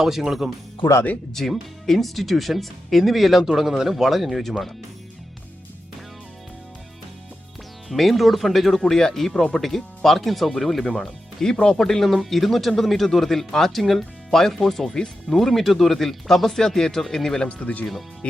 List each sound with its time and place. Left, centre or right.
0.0 s speech: centre
1.3 s speech: centre
7.9 s speech: centre
8.8 s speech: centre
11.5 s speech: left
11.8 s speech: centre
17.6 s speech: left